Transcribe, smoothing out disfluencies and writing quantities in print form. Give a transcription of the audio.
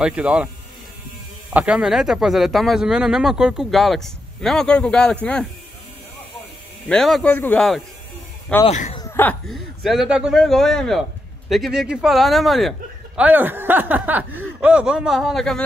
Olha que da hora. A caminhonete, rapaziada, tá mais ou menos a mesma cor que o Galaxie. Mesma cor que o Galaxie, né? Mesma coisa que o Galaxie. Olha lá. César tá com vergonha, meu. Tem que vir aqui falar, né, maninho? Aí, ó. Ô, vamos amarrar na caminhonete.